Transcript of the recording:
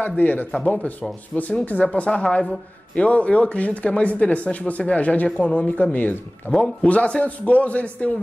Cadeira, tá bom, pessoal? Se você não quiser passar raiva, eu acredito que é mais interessante você viajar de econômica mesmo, tá bom? Os assentos Gols, eles têm um